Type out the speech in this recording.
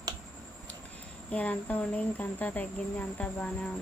ఇదంతా ఉండి ఇంకంతా తగ్గింది, అంతా బాగానే ఉంది.